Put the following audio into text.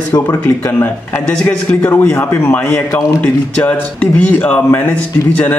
इसके ऊपर क्लिक करना है। एंड जैसे गाइस क्लिक करोगे यहाँ पे my account, recharge, TV, manage TV channel.